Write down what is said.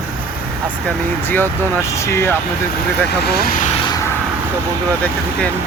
আজকে আমি জিয়া উদ্যান আসছি, আপনাদের ঘুরে দেখাবো। তো বন্ধুরা দেখতে থাকেন।